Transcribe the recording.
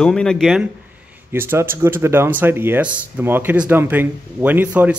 Zoom in again. You start to go to the downside. Yes, the market is dumping. When you thought it's